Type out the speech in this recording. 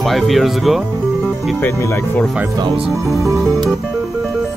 5 years ago, it paid me like 4,000 or 5,000.